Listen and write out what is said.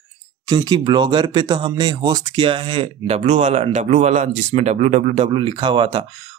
क्योंकि ब्लॉगर पे तो हमने होस्ट किया है डब्लू वाला जिसमें WWW लिखा हुआ था।